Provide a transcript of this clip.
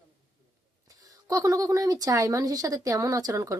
কখনো কখনো আমি চাই মানুষের সাথে তেমন আচরণ করব।